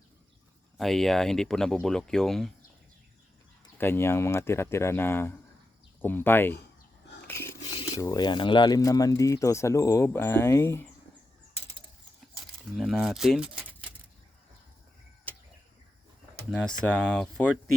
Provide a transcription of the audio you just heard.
Ay hindi po nabubulok yung kanyang mga tira-tira na kumpay. So ayan, ang lalim naman dito sa loob ay, tingnan natin, nasa 40.